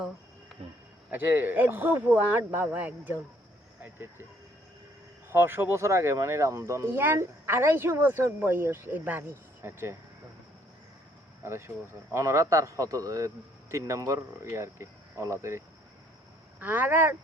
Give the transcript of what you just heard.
আচ্ছা। এগ্গো ফোয়া, আঁর বাবা একজন। আচ্ছা, আচ্ছা। হশ বছর আগে মানে রামধন? ইয়ান 250 বছর বয়স এই বাড়ি। আচ্ছা, 250 বছর। অনরা তার হত, 3 নম্বর ইয়ে আর কি, অলাদ এরে। আঁরা।